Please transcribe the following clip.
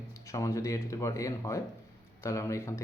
সমান যদি a to the power n হয়, তাহলে আমরা এখান থেকে।